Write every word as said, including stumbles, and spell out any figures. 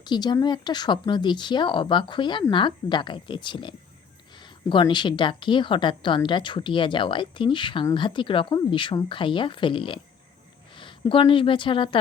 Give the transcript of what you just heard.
কি যেন একটা স্বপ্ন দেখিয়া অবাক হইয়া নাক ডাকাইতেছিলেন। গণেশের ডাকে হঠাৎ তন্দ্রা ছুটিয়া যাওয়ায় তিনি সাংঘাতিক রকম বিষম খাইয়া ফেলিলেন। গণেশ বেচারা।